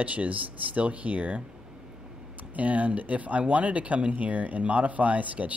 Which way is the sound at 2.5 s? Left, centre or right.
Right.